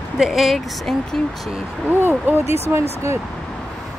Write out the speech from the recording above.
The eggs and kimchi. Oh, this one is good.